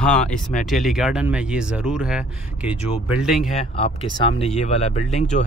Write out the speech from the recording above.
हाँ, इसमें tele garden में ये ज़रूर है कि जो बिल्डिंग है आपके सामने, ये वाला बिल्डिंग जो